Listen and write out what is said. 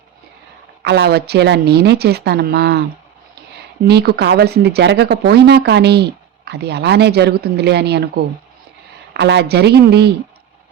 అలా వచ్చేలా నేనే చేస్తానమ్మా. నీకు కావలసింది జరగకపోయినా కానీ అది అలానే జరుగుతుందిలే అని అనుకో. అలా జరిగింది.